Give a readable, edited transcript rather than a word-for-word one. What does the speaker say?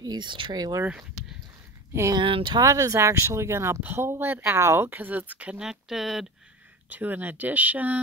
East trailer. And Todd is actually going to pull it out because it's connected to an addition.